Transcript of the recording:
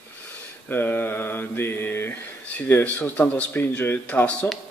Si deve soltanto spingere il tasto.